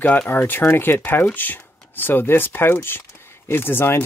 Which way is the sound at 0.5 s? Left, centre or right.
Left.